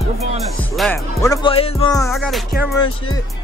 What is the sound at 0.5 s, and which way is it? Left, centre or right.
Speech, centre.